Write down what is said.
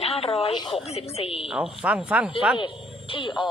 2564 เอาฟังฟังฟัง เลขที่ออก